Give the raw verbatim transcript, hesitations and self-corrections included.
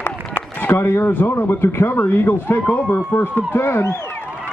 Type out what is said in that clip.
Scotty Arizona with the recovery. Eagles take over, first and ten.